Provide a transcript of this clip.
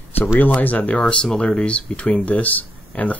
So realize that there are similarities between this and the